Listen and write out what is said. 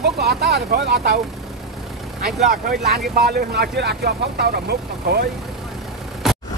មុខក៏អត់ទៅ ទៅក្រោយក៏អត់ទៅ អញធ្លាប់ឃើញឡានគេបើលឿនខ្នល់ជឿអត់ជាប់ផង ទៅដល់មុខទៅក្រោយ។